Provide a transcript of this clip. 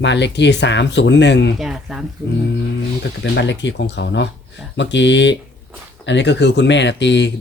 บ้านเลขที่301 จ้ะ301 ก็คือเป็นบ้านเลขที่ของเขาเนาะ จ้ะ เมื่อกี้ อันนี้ก็คือคุณแม่นะตี